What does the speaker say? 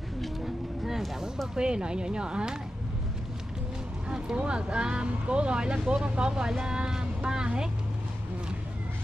À, cảm ơn bà Khuê, nói nhỏ nhỏ hả? À, cô gọi là cô, còn con gọi là bà hết. Ừ.